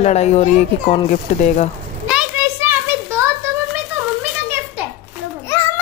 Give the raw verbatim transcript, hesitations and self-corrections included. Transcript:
लड़ाई हो रही है कि कौन गिफ्ट देगा। नहीं कृष्णा, अभी दो तो मम्मी को, मम्मी का गिफ्ट है।